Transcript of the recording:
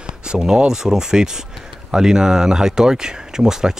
São novos, foram feitos ali na High Torque. Deixa eu mostrar aqui.